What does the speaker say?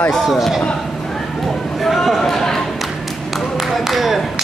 イス。